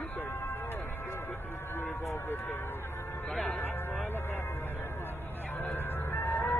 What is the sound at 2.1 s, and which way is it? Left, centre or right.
Vehicle, left.